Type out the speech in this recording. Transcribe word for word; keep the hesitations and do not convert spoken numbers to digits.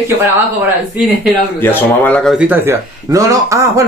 Para abajo, para el cine, era brutal. Y asomaba la cabecita y decía, no, no, ah, bueno.